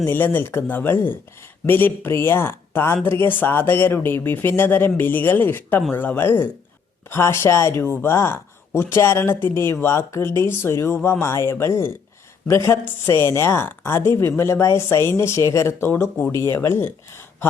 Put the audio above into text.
നിലനിൽക്കുന്നവൾ. ബലിപ്രിയ, താന്ത്രിക സാധകരുടെ വിഭിന്നതരം ബലികൾ ഇഷ്ടമുള്ളവൾ. ഭാഷാരൂപ, ഉച്ചാരണത്തിന്റെയും വാക്കുകളുടെയും സ്വരൂപമായവൾ. ബൃഹത് സേന, അതിവിപുലമായ സൈന്യശേഖരത്തോടു കൂടിയവൾ.